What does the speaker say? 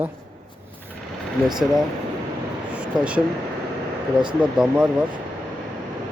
Mesela şu taşın burasında damar var.